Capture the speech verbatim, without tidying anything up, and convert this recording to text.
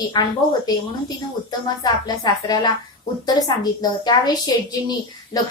अनुभव होते, म्हणून तिनं उत्तम असं आपल्या सासऱ्याला उत्तर सांगितलं. त्यावेळेस शेठजींनी.